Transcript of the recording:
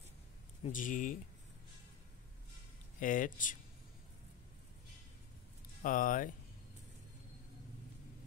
G H I.